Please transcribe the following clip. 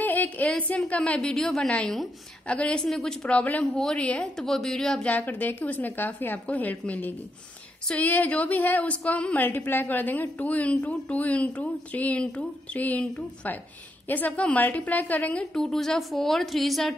एक एलसीएम का मैं वीडियो बनाई हूँ, अगर इसमें कुछ प्रॉब्लम हो रही है तो वो वीडियो आप जाकर देखें, उसमें काफ़ी आपको हेल्प मिलेगी। सो ये जो भी है उसको हम मल्टीप्लाई कर देंगे, 2 into 2 into 3 into 3 into 5, ये सबका मल्टीप्लाई करेंगे। 2 2 ज़ा 4, 3 ज़ा।